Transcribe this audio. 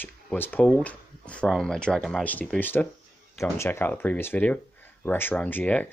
Was pulled from a Dragon Majesty booster. Go and check out the previous video. Reshiram GX.